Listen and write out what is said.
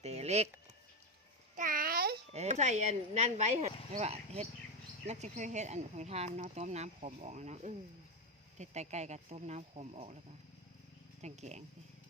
แต่เล็ก เออ ใส่อันนั้นไว้หั่น หรือว่าเฮ็ด มันสิคือเฮ็ดอันของทามเนาะ ต้มน้ำขมออกเนาะ เฮ็ดไตไก่ก็ต้มน้ำขมออกแล้วก็จั่งแกง